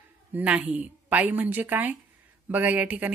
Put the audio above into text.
नाही. पाई म्हणजे काय? बघा, या ठिकाणी.